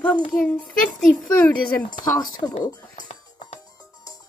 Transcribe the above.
Pumpkin, 50 food is impossible.